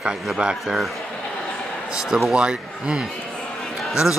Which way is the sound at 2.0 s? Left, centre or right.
Centre.